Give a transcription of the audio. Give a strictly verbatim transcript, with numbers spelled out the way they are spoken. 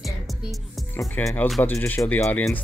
Air, please. Okay, I was about to just show the audience.